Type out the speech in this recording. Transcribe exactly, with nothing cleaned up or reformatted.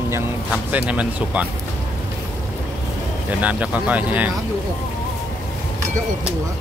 ยังทำเส้นให้มันสุกก่อน เดี๋ยวน้ำจะค่อยๆแห้ง น้ำอยู่อบ มันจะอบอยู่ฮะ